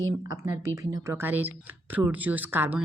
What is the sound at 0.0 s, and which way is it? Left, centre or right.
Speech, centre.